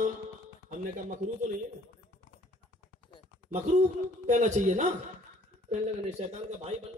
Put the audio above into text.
हमने कहा मकरूह तो नहीं है, मकरूह कहना चाहिए ना। कहने लगा नहीं, शैतान का भाई बन।